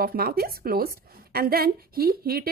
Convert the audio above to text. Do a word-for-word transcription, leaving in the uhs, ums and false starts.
Of mouth is closed, and then he heated.